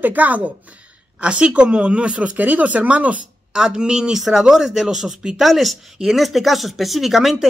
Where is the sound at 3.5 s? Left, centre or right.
Centre.